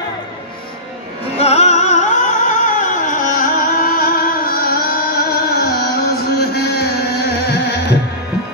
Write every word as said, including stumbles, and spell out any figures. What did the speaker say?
नाज़ है।